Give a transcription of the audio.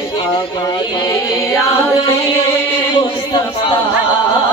आ गए मुस्तफ़ा।